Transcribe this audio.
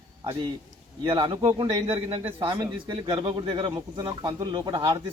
అది ఇవాళ అనుకోకుండా ఏం జరిగిందంటే స్వామిని తీసుకెళ్లి గర్భగుడి దగ్గర మొక్కుతున్నాం, పంతులు లోపల హారతి.